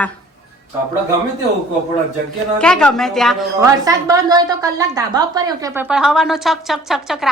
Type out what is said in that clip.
કપડા ગમે તે કપડા જગ્યા ના. ક્યાં ગમે ત્યાં? વરસાદ બંધ હોય તો કલાક ધાબા ઉપર એવું કે, પણ હવાનો છક છક છક છક.